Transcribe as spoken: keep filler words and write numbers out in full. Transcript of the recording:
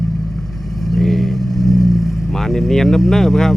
นี่ มาเนียนๆเนิบๆครับ